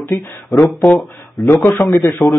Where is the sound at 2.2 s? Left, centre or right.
Centre.